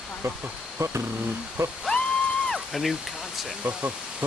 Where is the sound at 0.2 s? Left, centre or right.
Right.